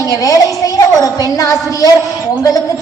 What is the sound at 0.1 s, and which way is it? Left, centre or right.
A woman's voice, left.